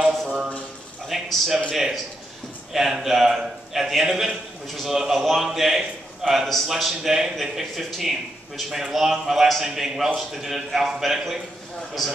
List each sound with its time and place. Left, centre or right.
0.3 s speech: right
1.0 s a man's voice: centre